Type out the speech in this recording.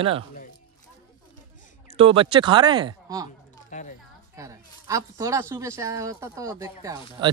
ना? तो बच्चे खा रहे हैं? हाँ, खा रहे हैं। आप थोड़ा सुबह से आया होता तो देखते होता।